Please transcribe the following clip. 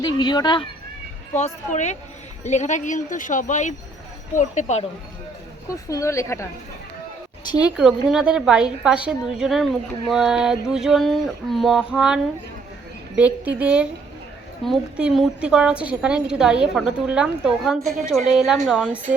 ভিডিওটা পজ করে লেখাটা কিন্তু সবাই পড়তে পারো, খুব সুন্দর লেখাটা। ঠিক রবীন্দ্রনাথের বাড়ির পাশে দুজন মহান ব্যক্তিদের মূর্তি করা হচ্ছে, সেখানে কিছু দাঁড়িয়ে ফটো তুললাম। তো ওখান থেকে চলে এলাম লঞ্চে।